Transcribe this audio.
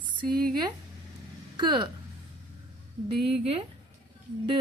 ಸಿಗೆ ಕ, ಡಿಗೆ ಡ್.